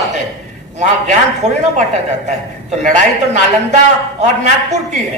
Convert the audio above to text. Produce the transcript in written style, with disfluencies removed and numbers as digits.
हैं, वहां ज्ञान थोड़ी ना बांटा जाता है। तो लड़ाई तो नालंदा और नागपुर की है।